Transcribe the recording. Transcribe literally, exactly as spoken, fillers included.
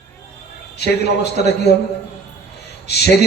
সেদিন অবস্থাটা কি হবে? সেদিন।